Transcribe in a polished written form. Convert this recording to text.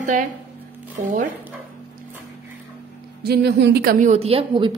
होता है और जिनमें खून की कमी होती है वो भी।